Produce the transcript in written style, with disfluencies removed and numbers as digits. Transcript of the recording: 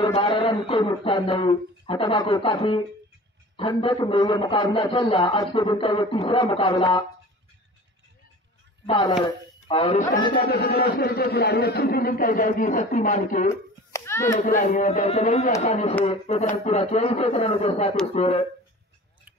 12 run, कोई नुकसान नहीं। हटवा को काफी ठंडक में यह मुकाबला चल रहा। आज के दिन का यह तीसरा मुकाबला बालर और इसका हल्का से खिलाड़ी अच्छी फील्डिंग की जाएगी शक्तिमान के। दोनों खिलाड़ियों ने बड़ी आसानी से एक रन पूरा किया। इस एक रन के साथ स्कोर।